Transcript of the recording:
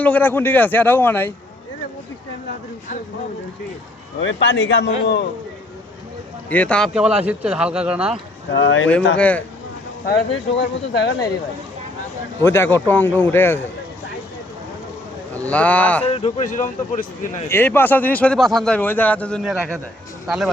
লোকেরা কোন দিকে আছে? এটাও নাই। ওই পানি কামাবো। এ তাপ কেবল আসিচ্ছে হালকা করে না ওই মুখে। তাড়াতাড়ি ঢোকার মতো জায়গা নাই রে ভাই। ওই দেখো টং টং উঠে গেছে। আল্লাহ, ঢুকেছিলাম তো পরিস্থিতি নাই। এই পাশা জিনিসপাতি পাঠান যাবে ওই জায়গাতে যদি নিয়ে রাখা যায় তাহলে।